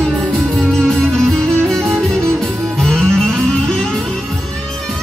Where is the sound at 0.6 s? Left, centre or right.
Centre.